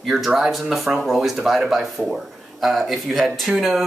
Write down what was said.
Your drives in the front were always divided by 4. If you had two nodes,